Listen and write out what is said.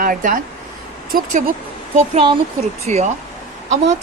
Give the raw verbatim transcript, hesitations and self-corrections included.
Çok çabuk toprağını kurutuyor. Ama